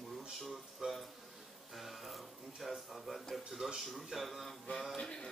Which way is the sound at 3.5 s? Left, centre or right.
Centre.